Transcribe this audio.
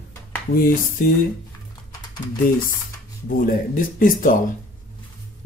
We see this bullet, this pistol.